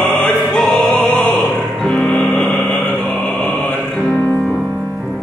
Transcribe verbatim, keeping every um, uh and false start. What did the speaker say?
Forever.